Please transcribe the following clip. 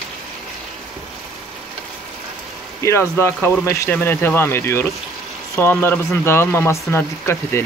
Biraz daha kavurma işlemine devam ediyoruz. Soğanlarımızın dağılmamasına dikkat edelim.